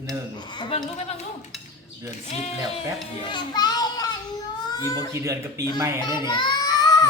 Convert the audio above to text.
1 ไปเบิ่งดู ไปเบิ่งดู เดือน 10 แล้วแป๊บเดียว อีกบ่กี่เดือนก็ปีใหม่แล้วเนี่ย